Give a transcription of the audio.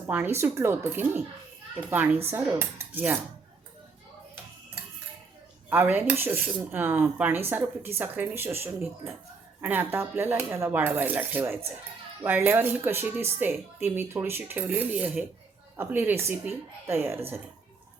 पाणी सुटलं होतं की नाही, ते पाणी सारं या आवळ्याने शोषून, पाणी सारं पिठी साखरेने शोषून घेतलं आणि आता आपल्याला याला वाळवायला ठेवायचं आहे. वाळल्यावर ही कशी दिसते ती मी थोडीशी ठेवलेली आहे. आपली रेसिपी तयार झाली.